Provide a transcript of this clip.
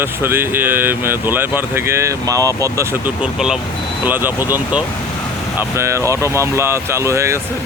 সরাসরি ধোলাইপাড় থেকে মাওয়া পদ্মা সেতু টোল প্লাজা পর্যন্ত আপনার অটো মামলা চালু হয়ে গেছে।